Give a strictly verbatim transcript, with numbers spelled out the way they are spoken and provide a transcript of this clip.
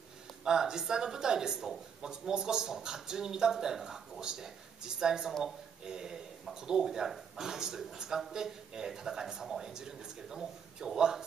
まあ、実際の舞台ですともう少しその甲冑に見立てたような格好をして、実際にその、えーまあ、小道具である、まあ、太刀というのを使って、えー、戦いの様を演じるんですけれども、今日は。